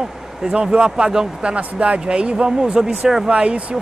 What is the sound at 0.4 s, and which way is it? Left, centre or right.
Speech, centre.